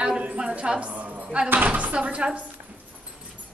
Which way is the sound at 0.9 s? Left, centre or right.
Right.